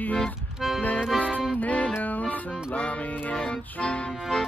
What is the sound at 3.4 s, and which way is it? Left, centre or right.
Music, left.